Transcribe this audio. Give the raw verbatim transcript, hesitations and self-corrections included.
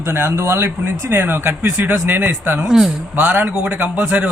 అందువల్ల ఇప్పటి నుంచి నేను cut piece videos నేనే ఇస్తాను. వారానికి ఒకటి కంపల్సరీ.